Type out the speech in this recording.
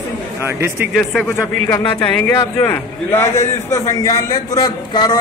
District जज से कुछ अपील करना चाहेंगे आप जो है? जिला जज इस पर संज्ञान ले, तुरंत कार्रवाई।